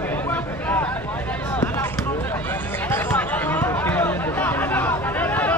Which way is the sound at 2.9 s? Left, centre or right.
Centre.